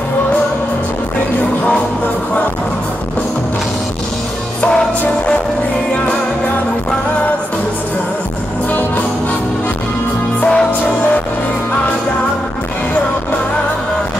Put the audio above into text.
To bring you home the crown. Fortunately, I got wise this time. Fortunately, I got me on my mind.